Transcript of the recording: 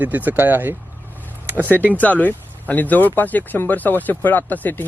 पद्धतीचं काय आहे, सेटिंग चालू आहे आणि जवळपास एक 100-125 फळ आता सेटिंग.